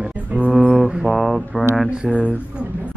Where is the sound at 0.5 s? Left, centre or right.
Right.